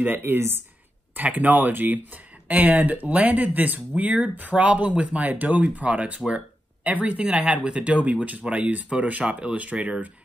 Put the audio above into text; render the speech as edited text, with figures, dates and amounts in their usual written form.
That is technology, and landed this weird problem with my Adobe products where everything that I had with Adobe, which is what I use, Photoshop, Illustrator,